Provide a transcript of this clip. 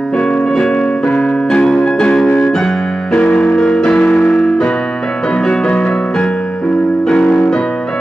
(no speech)